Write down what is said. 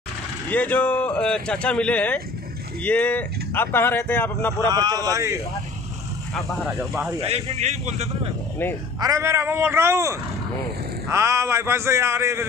ये जो चाचा मिले हैं, ये आप कहाँ रहते हैं? आप अपना पूरा परिचय बता दीजिएगा। आप बाहर आ जाओ, बाहर ही आ जाओ। एक मिनट, यही बोलते थे ना मैं। नहीं। अरे मैं रामा बोल रहा हूँ। हाँ बाईपास से यार।